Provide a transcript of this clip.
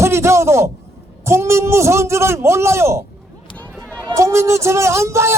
되어도 국민 무서운 줄을 몰라요. 국민 눈치를 안 봐요.